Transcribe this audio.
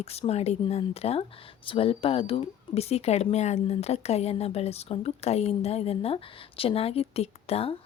Mix ಮಾಡಿದ ನಂತರ ಸ್ವಲ್ಪ ಅದು ಬಿಸಿ ಕಡಿಮೆ ಆದ ನಂತರ ಕೈಯನ್ನು ಬಳಸ್ಕೊಂಡು ಕೈಯಿಂದ ಇದನ್ನು ಚೆನ್ನಾಗಿ ತಿಕ್ತಾ.